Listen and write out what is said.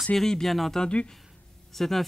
Série, bien entendu, c'est un